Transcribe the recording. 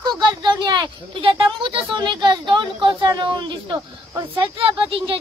गजधोनी आहे. तुझ्या तंबूचा सोने गज 2 कोसांवरून दिसतो, पण छत्रपतींच्या.